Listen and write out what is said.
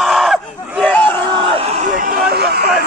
Вера! Никто не.